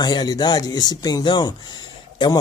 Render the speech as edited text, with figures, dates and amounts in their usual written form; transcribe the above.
Realidade, esse pendão é uma